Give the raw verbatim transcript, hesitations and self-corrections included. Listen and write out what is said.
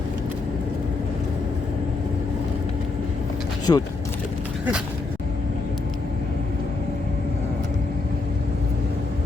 Shoot.